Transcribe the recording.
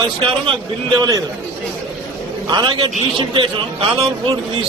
పరిష్కారం నాకు బిల్లులు ఇవ్వలేదు. అలాగే డీసిల్టేషన్ కాలువలు పూర్తి.